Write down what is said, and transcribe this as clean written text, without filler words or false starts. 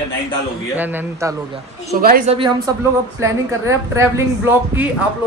नैनीताल हो गया। या नैनीताल हो गया। सो गाइस अभी हम सब लोग अब प्लानिंग कर रहे हैं ट्रैवलिंग ब्लॉग की। आप लोग।